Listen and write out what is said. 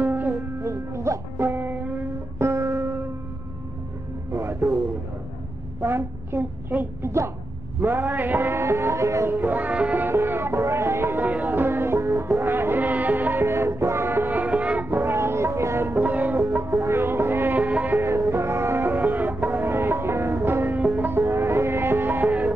2, 3, begin. Oh, I do it one more time. 1, 2, 3, begin. My head is gonna break in two. My head is gonna break in two. My head is gonna break in two. My head.